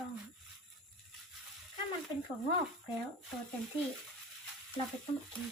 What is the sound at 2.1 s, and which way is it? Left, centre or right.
Speech, centre.